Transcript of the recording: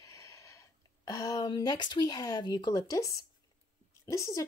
Next we have eucalyptus. This is a